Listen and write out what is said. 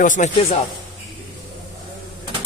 Negócio mais pesado.